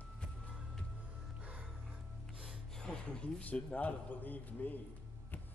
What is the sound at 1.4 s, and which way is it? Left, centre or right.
Music, right.